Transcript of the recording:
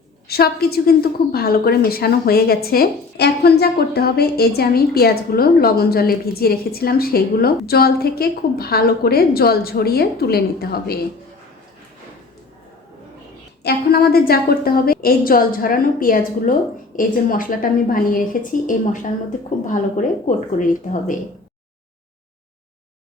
সব কিছু কিন্তু খুব ভালো করে মেশানো হয়ে গেছে। এখন যা করতে হবে, এই যে আমি পেঁয়াজগুলো লবণ জলে ভিজিয়ে রেখেছিলাম সেইগুলো জল থেকে খুব ভালো করে জল ঝরিয়ে তুলে নিতে হবে। এখন আমাদের যা করতে হবে, এই জল ঝরানো পেঁয়াজগুলো এই যে মশলাটা আমি বানিয়ে রেখেছি এই মশলার মধ্যে খুব ভালো করে কোট করে নিতে হবে।